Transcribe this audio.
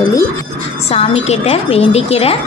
சொல்லி சாமி கிட்ட வேண்டிக்கிறேன்.